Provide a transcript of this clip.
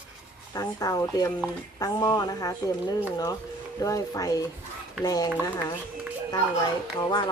ตั้งเตาเตรียมตั้งหม้อนะคะ เตรียมนึ่งเนาะด้วยไฟ แรงนะคะ ตั้งไว้เพราะว่า